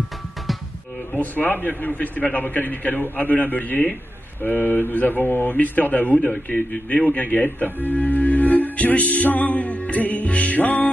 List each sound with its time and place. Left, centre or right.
1.1 s a man's voice: left